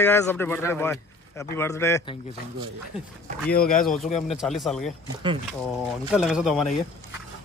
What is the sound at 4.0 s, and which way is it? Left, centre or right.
Speech, centre.